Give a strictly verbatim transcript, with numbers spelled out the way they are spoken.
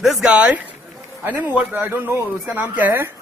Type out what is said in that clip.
This guy, I name what, I don't know उसका नाम क्या है।